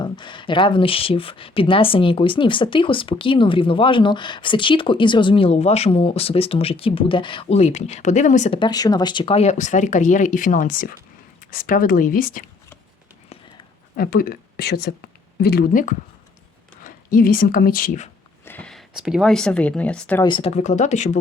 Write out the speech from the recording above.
ревнощів, піднесення якогось. Ні, все тихо, спокійно, врівноважено, все чітко і зрозуміло у вашому особистому житті буде у липні. Подивимося тепер, що на вас чекає у сфері кар'єри і фінансів. Справедливість. Що це? Відлюдник і вісімка мечів. Сподіваюся, видно. Я стараюся так викладати, щоб було.